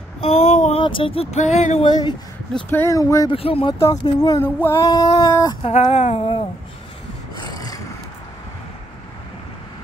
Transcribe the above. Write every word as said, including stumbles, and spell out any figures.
Oh, I'll take this pain away, this pain away, because my thoughts been running wild.